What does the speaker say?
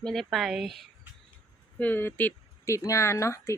ไม่ได้ไป คือติดงานเนาะติด